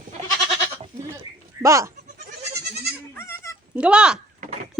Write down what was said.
வா, இங்க வா.